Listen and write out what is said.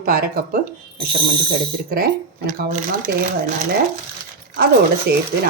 இப்போ அரை கப்பு மெஷர்மெண்ட்டுக்கு எடுத்துருக்கிறேன். எனக்கு அவ்வளோதான் தேவை. அதனால் அதோடு சேர்த்து நான்.